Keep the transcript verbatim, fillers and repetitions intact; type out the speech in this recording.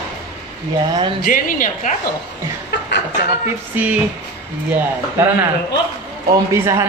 Yan. Jenny Mercado. At saka Pepsi. Yan. Tara na. Oh. Umpisahan.